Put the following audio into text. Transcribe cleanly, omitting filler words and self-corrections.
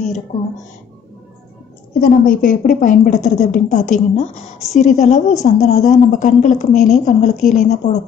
இருக்கும். இதை நம்ம இப்போ எப்படி பயன்படுத்துறது அப்படின்னு பார்த்தீங்கன்னா, சிறிதளவு சந்தனம், அதாவது நம்ம கண்களுக்கு மேலேயும் கண்களுக்கு கீழேயும் தான் போட.